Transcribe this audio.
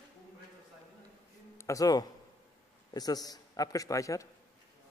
Achso, ist das abgespeichert?